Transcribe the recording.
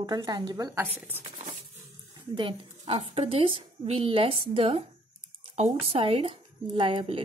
Total tangible assets. Then after this we less the outside liability.